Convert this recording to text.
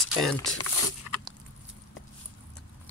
And.